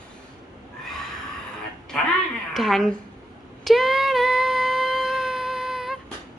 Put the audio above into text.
Ton.